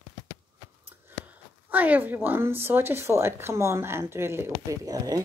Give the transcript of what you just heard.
Hi everyone, so I just thought I'd come on and do a little video.